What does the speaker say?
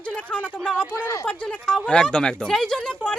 উপার্জনে খাও না, তোমরা অপরের উপার্জনে খাও বলে। একদম, একদম। সেই জন্য পরে।